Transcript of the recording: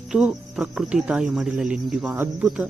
ಪ್ರಕೃತಿ ತಾಯಿ ಮಡಿಲಲ್ಲಿ ನಡೆಯುವ ಅದ್ಭುತ.